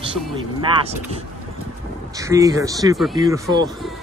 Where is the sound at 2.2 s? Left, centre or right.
Centre.